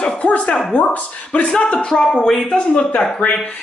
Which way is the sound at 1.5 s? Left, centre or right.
Left.